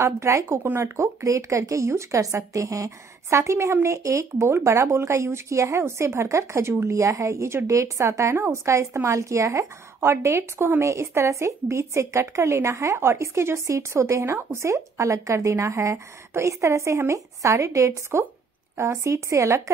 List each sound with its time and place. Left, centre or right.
0.0 s speech: right
7.0 s speech: right
9.9 s a woman's voice: right
10.8 s speech: right